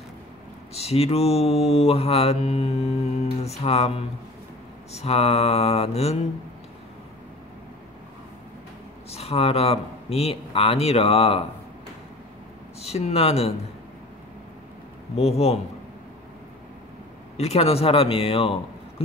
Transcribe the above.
지루한 삶 사는 사람이 아니라 신나는 모험 이렇게 하는 사람이에요.